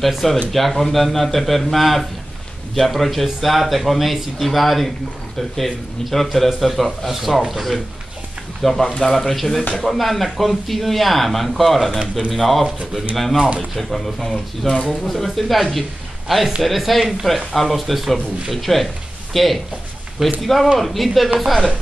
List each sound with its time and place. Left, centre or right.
0.0 s speech: centre
6.0 s speech: centre
8.6 s speech: centre